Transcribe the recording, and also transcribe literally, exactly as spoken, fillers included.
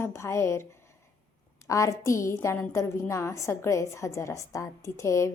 बाहेर आरती, त्यानंतर वीणा सगळेच हजर असतात तिथे.